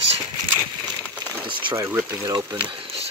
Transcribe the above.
Just try ripping it open.